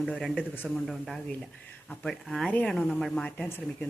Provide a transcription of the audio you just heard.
കൊണ്ടോ 2 ദിവസം കൊണ്ടോ ഉണ്ടാകുകയില്ല. അപ്പോൾ ആരെയാണോ നമ്മൾ മാറ്റാൻ ശ്രമിക്കുന്നത്?